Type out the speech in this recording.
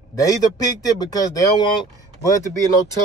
They either picked it because they don't want Bud to be in no tough.